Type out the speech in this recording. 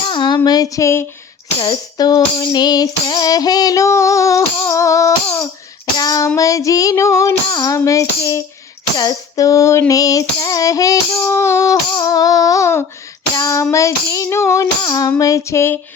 નામ છે. સસ્તું ને સહેલું હો, રામજીનું નામ છે. સસ્તું ને સહેલું હો, રામજીનું નામ છે.